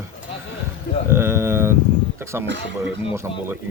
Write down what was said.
Так само, щоб можна було і.